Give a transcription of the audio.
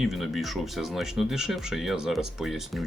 Він обійшовся значно дешевше, я зараз поясню.